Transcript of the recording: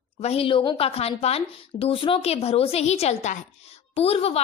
वहीं लोगों का खान पान दूसरों के भरोसे ही चलता है। पूर्व।